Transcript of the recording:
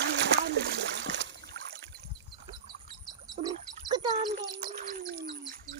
ఉరుకుతాంది.